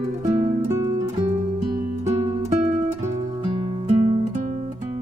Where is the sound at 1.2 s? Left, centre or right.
Right.